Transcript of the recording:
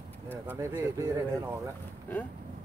เนี่ยตอนนี้พี่ได้เดินออกแล้ว ฮะ